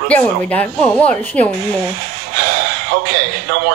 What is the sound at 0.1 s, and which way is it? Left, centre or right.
Speech, centre.